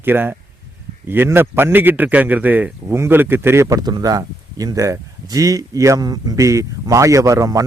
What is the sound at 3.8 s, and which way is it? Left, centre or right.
Speech, right.